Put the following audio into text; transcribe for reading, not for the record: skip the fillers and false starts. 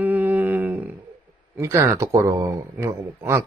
みたいなところ、まあ、